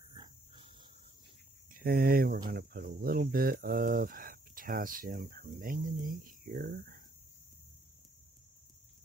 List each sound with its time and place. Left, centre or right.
0.1 s dog: centre
1.7 s speech: right